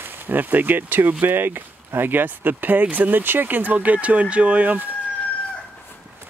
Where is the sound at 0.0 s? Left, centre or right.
Right.